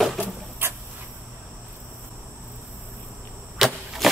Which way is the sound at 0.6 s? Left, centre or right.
Right.